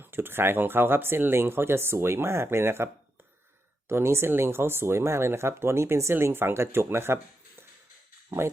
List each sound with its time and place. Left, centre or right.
0.0 s speech: right